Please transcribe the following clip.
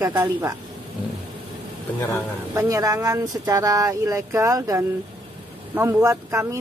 Kali, Pak. Penyerangan secara ilegal dan membuat kami.